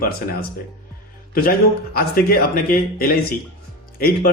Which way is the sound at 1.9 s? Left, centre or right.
Left.